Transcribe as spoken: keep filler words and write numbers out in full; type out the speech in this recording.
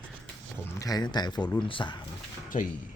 ผมใช้ตั้งแต่ iPhone รุ่น สาม สี่